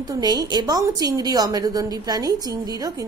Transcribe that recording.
নেই, এবং চিংড়ি অমেরুদণ্ডী প্রাণী, চিংড়িরও কিন্তু।